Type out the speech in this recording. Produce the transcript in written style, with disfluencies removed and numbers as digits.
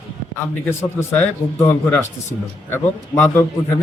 আওয়ামী লীগের ছত্রছায়ায় ভোগ দখল করে আসতেছিল এবং মাদক ওখানে।